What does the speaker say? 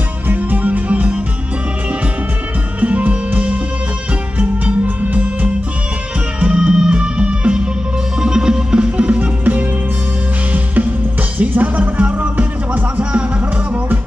ชิงช้าบ้านปัญหารอบนี้ในจังหวัดสามชานะครับผม